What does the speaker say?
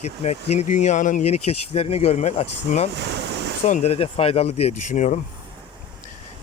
Etmek, yeni dünyanın yeni keşiflerini görmek açısından son derece faydalı diye düşünüyorum.